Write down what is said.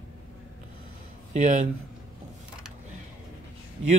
Yeah.